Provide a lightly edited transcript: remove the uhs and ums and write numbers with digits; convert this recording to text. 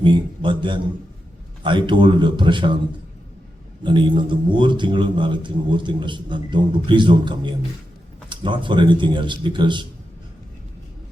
Me, but then I told Prashanth, ನನಗೆ ಇನ್ನೊಂದು 3 ತಿಂಗಳು, 4 ತಿಂಗಳು, 3 ತಿಂಗಳಷ್ಟು ನಾನು don't, please don't come near me, not for anything else, because.